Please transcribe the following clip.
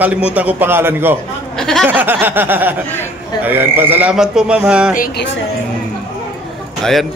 Kalimutan ko pangalan ko. Ayan, pasalamat po, ma'am, ha. Thank you, sir. Ayan.